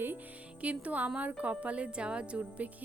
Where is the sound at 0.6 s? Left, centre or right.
Right.